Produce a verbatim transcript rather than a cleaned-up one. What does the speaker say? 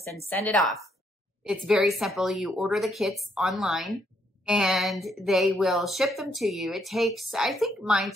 And send it off. It's very simple. You order the kits online and they will ship them to you. It takes, I think mine